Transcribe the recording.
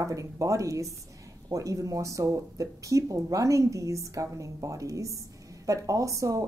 Governing bodies, or even more so the people running these governing bodies, but also